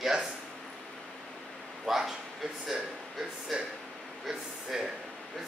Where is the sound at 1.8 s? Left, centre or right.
Centre.